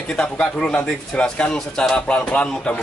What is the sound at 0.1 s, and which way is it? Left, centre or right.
A man's voice, centre.